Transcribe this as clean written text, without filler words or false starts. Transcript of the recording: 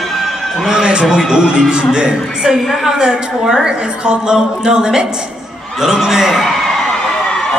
공연의 제목이 No Limit인데 So you know how the tour is called No Limit? 여러분의